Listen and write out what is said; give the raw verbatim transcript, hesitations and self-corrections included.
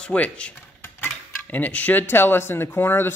Switch. And it should tell us in the corner of the